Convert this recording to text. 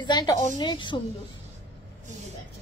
ডিজাইনটা অনেক সুন্দর।